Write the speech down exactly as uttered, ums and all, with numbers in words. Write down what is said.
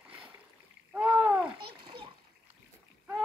Ah.